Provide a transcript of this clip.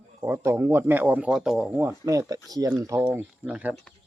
ขอต่องวดแม่ออมขอต่องวดแม่ตะเคียนทองนะครับ